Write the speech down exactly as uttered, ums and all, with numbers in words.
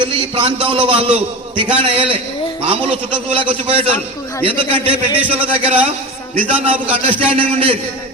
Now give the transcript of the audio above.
ఈ ప్రాంతంలో వాళ్ళు ఠికానా వేయలే, మామూలు చుట్టూలకు వచ్చిపోయేటోళ్ళు. ఎందుకంటే బ్రిటిష్ వాళ్ళ దగ్గర నిజాం నవాబుకు అండర్స్టాండింగ్ ఉండేది.